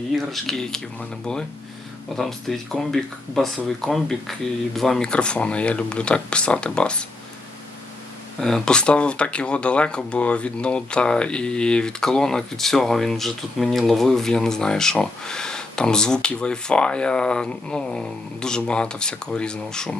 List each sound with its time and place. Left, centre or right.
0.3 s speech: centre
8.4 s speech: centre